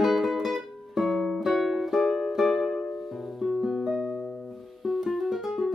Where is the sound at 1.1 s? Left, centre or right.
Centre.